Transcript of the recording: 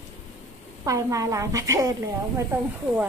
ไปมาหลายประเทศแล้วไม่ต้องกลัว